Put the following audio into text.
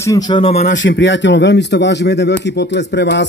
Našim členom a našim priateľom. Veľmi si to vážim, jeden veľký potlesk pre vás.